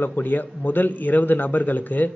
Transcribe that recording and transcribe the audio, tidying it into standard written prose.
கூடிய முதல் 20 நபர்களுக்கு.